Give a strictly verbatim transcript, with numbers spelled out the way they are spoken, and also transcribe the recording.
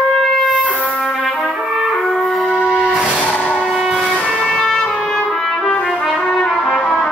(no speech)